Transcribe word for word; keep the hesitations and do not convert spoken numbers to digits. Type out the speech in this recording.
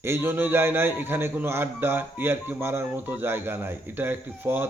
এই জন্য যায় নাই, এখানে কোনো আড্ডা ইয়ার্কি মারার মতো জায়গা নাই। এটা একটি পথ।